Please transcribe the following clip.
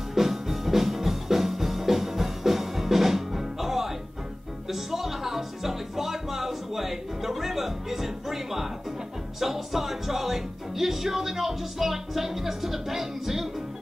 All right. The slaughterhouse is only 5 miles away. The river is in 3 miles. It's almost time, Charlie. You sure they're not just like taking us to the petting zoo?